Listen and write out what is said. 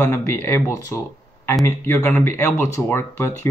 Gonna be able to, I mean, you're gonna be able to work, but you